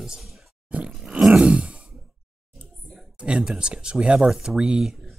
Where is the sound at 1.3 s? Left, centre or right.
Centre.